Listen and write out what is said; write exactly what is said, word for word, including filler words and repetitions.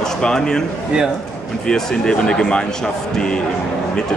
Spanien. Ja. Und wir sind eben eine Gemeinschaft, die im Mitte